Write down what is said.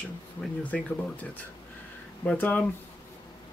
When you think about it. But.